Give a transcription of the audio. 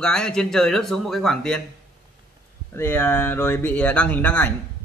Gái ở trên trời rớt xuống một cái khoản tiền thì rồi bị đăng hình đăng ảnh.